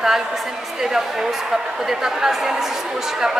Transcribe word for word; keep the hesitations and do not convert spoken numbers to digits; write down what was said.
Que sempre esteve a posto para poder estar trazendo esses cursos de capacitação.